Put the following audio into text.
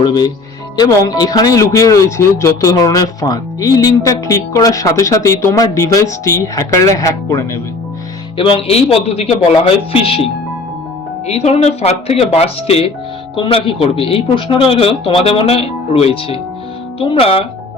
করবে এবং এখানেই লুকিয়ে রয়েছে যত ধরনের ফাঁদ। এই লিঙ্কটা ক্লিক করার সাথে সাথেই তোমার ডিভাইসটি হ্যাকাররা হ্যাক করে নেবে এবং এই পদ্ধতিকে বলা হয় ফিশিং। এই ধরনের ফাঁদ থেকে বাঁচতে তোমরা কি করবে, এই প্রশ্নটা হয়তো তোমাদের মনে রয়েছে। তোমরা